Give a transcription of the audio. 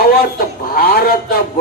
ಯಾವತ್ ಭಾರತ.